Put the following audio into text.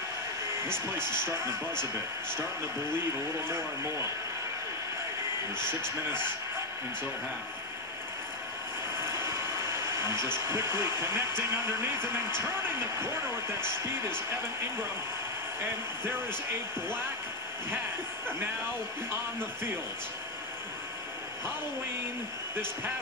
This place is starting to buzz a bit, starting to believe a little more and more. There's 6 minutes until half. And just quickly connecting underneath and then turning the corner with that speed is Evan Engram. And there is a black cat now on the field. Halloween this past.